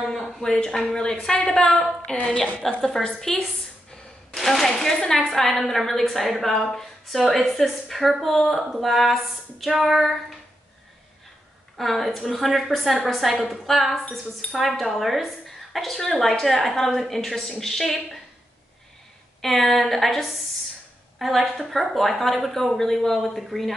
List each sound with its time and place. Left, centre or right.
0.0 s a sound: centre
0.4 s a woman's voice: centre
2.1 s a woman's voice: left
3.0 s a woman's voice: centre
4.4 s a woman's voice: centre
11.7 s a woman's voice: centre
19.4 s a woman's voice: centre